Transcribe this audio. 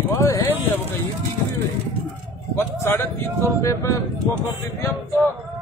है नहीं अब कहीं बस 350 रुपये पे वो करती थी, अब तो।